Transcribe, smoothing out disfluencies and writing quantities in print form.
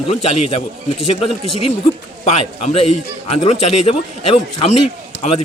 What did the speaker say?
আন্দোলন চালিয়ে যাব, কৃষকরা যেন কৃষি ঋণ মুকুব পায়, আমরা এই আন্দোলন চালিয়ে যাব এবং সামনেই আমাদের।